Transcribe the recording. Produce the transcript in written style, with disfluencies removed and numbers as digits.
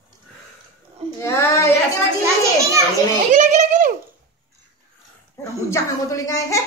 Ya, yang ini lagi. Yang ini. Lagi, lagi, lagi, lagi. Orang bujang kamu tuh lingai.